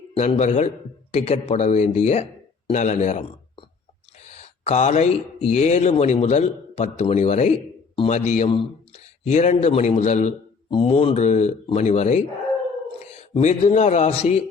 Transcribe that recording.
நண்பர்கள் டிக்கெட் போட வேண்டிய நல்ல நேரம் காலை 7 மணி முதல் 10 மணி வரை, மதியம் 2 மணி முதல் 3 மணி வரை. மிதுன ராசி.